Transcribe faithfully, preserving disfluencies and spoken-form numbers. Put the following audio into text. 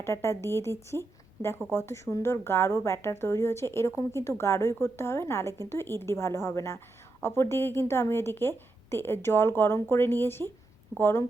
ব্যাটারটা দিয়ে দিচ্ছি। দেখো কত সুন্দর গাঢ় ব্যাটার তৈরি হচ্ছে। এরকম কিন্তু গাঢ়ই করতে হবে, নাহলে কিন্তু ইডলি ভালো হবে না। অপরদিকে কিন্তু আমি এদিকে জল গরম করে নিয়েছি। গরম।